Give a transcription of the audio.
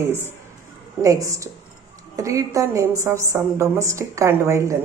Next, read the names of some domestic and wild.